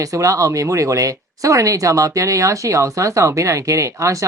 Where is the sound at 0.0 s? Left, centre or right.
Right.